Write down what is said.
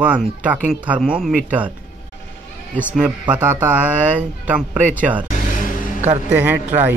1 talking thermometer, इसमें बताता है टेम्परेचर। करते हैं ट्राई।